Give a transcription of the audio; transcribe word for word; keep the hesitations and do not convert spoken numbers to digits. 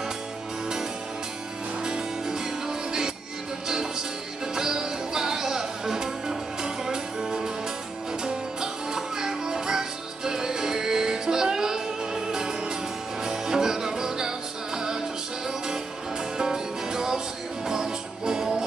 You don't need a gypsy to tell you why. Only more precious days left by. You better look outside yourself if you don't see what you want.